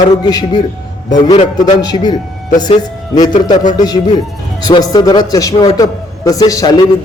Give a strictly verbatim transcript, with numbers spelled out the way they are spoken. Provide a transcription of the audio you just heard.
आरोग्य शिबिर, भव्य रक्तदान शिबिर तसेच नेत्र तपासणी शिबिर, स्वस्त दरात चष्मे वाटप तसेच शालेय.